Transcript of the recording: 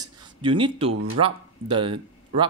You need to rub